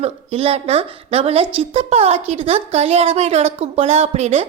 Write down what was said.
இல்லாட்டினா நம்மளை சித்தப்பா ஆக்கிட்டு தான் கல்யாணமே நடக்கும் போல அப்படின்னு.